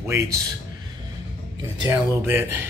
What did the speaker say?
Weights, gonna tan a little bit.